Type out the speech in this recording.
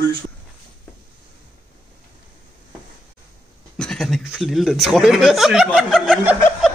Han er ikke for lille, den trøje. Det er sygt meget for lille.